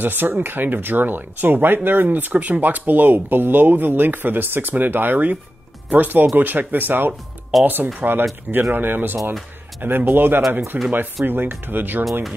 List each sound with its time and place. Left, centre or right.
0.0 s speech: right
10.7 s speech: right
11.2 s speech: right
12.0 s speech: centre